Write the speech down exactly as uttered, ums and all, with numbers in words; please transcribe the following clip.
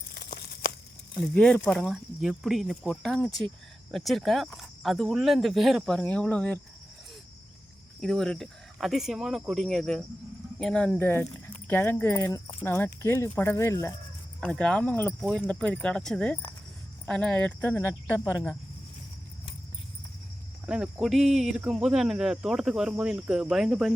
அந்த வேர் பாருங்களேன் எப்படி இந்த கொட்டாங்குச்சி வச்சுருக்கேன், அது உள்ளே இந்த வேரை பாருங்கள் எவ்வளோ வேர். இது ஒரு அதிசயமான கொடிங்க இது. ஏன்னா இந்த கிழங்கு நல்லா கேள்விப்படவே இல்லை. அந்த கிராமங்களில் போயிருந்தப்போ இது கிடச்சிது. ஆனால் எடுத்து அந்த நட்டை பாருங்கள். ஆனால் இந்த கொடி இருக்கும்போது நான் இந்த தோட்டத்துக்கு வரும்போது எனக்கு பயந்து பயந்து.